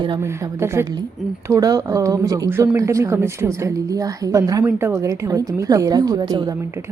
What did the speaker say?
13 मिनिटामध्ये काढली. थोडं म्हणजे 1-2 मिनटं मी कमीच ठेवते. झालेली आहे. 15 मिनटं वगैरे ठेवत मी, 13 किंवा 14 मिनटं.